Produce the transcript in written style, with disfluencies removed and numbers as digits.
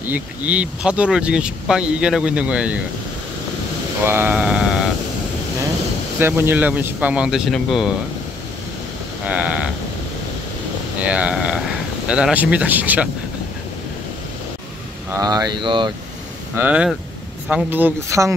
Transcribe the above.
이 파도를 지금 식빵이 이겨내고 있는 거예요, 지금. 와, 예? 세븐일레븐 식빵 만드시는 분. 아, 이야, 대단하십니다, 진짜. 아, 이거, 에?